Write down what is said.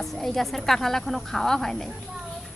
এই গাছের কাঁঠাল এখনো খাওয়া হয় নাই।